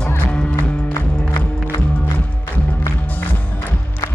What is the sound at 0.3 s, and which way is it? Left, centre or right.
Music, left.